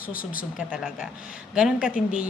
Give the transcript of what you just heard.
Susubsob ka talaga. Ganon katindi.